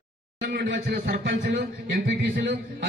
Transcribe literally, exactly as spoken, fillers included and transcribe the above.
నుండి వచ్చిన సర్పంచులు, ఎంపీటీసీలు.